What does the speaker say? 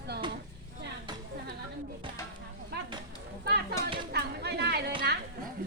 จากสหรัฐอเมริกาค่ะ ป้าซอยังสั่งไม่ค่อยได้เลยนะ